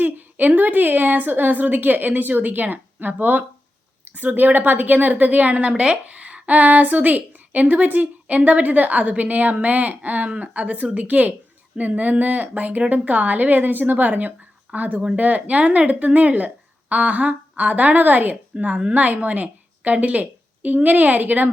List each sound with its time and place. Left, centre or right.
0.0 s a woman's voice: right
18.5 s a woman's voice: right